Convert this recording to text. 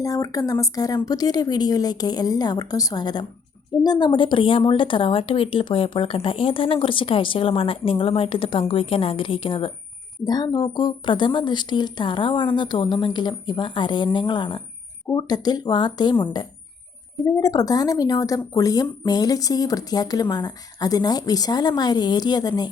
എല്ലാവർക്കും നമസ്കാരം. പുതിയൊരു വീഡിയോയിലേക്ക് എല്ലാവർക്കും സ്വാഗതം. ഇന്ന് നമ്മുടെ പ്രിയാമോളുടെ തറവാട്ട് വീട്ടിൽ പോയപ്പോൾ കണ്ട ഏതാനും കുറച്ച് കാഴ്ചകളുമാണ് നിങ്ങളുമായിട്ടിത് പങ്കുവയ്ക്കാൻ ആഗ്രഹിക്കുന്നത്. ദാ നോക്കൂ, പ്രഥമ ദൃഷ്ടിയിൽ താറാവാണെന്ന് തോന്നുമെങ്കിലും ഇവ അരയന്നങ്ങളാണ്. കൂട്ടത്തിൽ വാത്തയുമുണ്ട്. ഇവയുടെ പ്രധാന വിനോദം കുളിയും മേലുചീകി വൃത്തിയാക്കലുമാണ്. അതിനായി വിശാലമായൊരു ഏരിയ തന്നെ.